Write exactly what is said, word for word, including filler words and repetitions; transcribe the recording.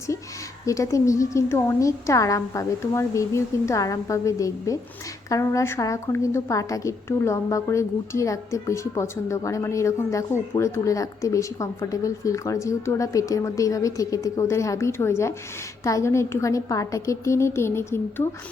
যেটাতে মিহি কিন্তু অনেকটা আরাম পাবে, তোমার বেবিও কিন্তু আরাম পাবে দেখবে। কারণ ওরা সারাক্ষণ কিন্তু পাটাকে একটু লম্বা করে গুটিয়ে রাখতে বেশি পছন্দ করে, মানে এরকম দেখো উপরে তুলে রাখতে বেশি কমফোর্টেবল ফিল করে। যেহেতু ওরা পেটের মধ্যে এইভাবে থেকে থেকে ওদের হ্যাবিট হয়ে যায়, তাই জন্য একটুখানি পাটাকে টেনে টেনে কিন্তু।